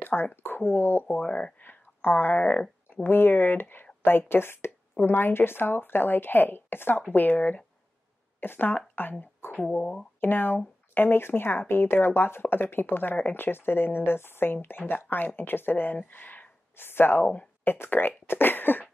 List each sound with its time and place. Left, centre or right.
0.0 s speech: left
1.2 s speech: left
1.6 s a sound: left
2.4 s speech: centre
2.9 s speech: left
7.0 s speech: left
8.4 s speech: left
9.2 s a sound: left
10.2 s speech: left
17.2 s speech: left
17.6 s speech: left